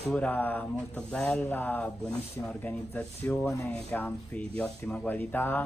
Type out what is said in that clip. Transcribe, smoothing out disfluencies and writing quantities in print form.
Struttura molto bella, buonissima organizzazione, campi di ottima qualità.